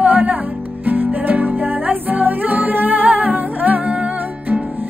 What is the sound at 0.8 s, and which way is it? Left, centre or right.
Music, right.